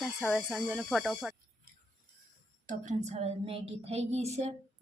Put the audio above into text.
હવે સંજયને ફટોફટ. તો ફ્રેન્ડ્સ, હવે મેગી થઈ ગઈ છે.